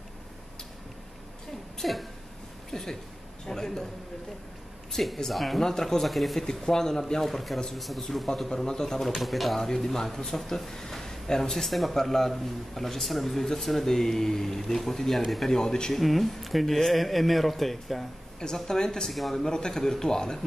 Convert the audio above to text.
Sì. Volendo. Sì, esatto. Un'altra cosa che in effetti qua non abbiamo perché era stato sviluppato per un altro tavolo proprietario di Microsoft era un sistema per la gestione e visualizzazione dei quotidiani, dei periodici. Quindi è emeroteca. Esattamente, si chiamava emeroteca virtuale.